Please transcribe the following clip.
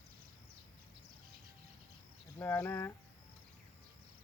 એટલે આને.